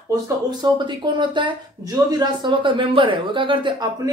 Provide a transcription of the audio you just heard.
उसका उपसभापति कौन होता है? जो भी राज्यसभा का मेंबर है वो क्या करते हैं, अपने।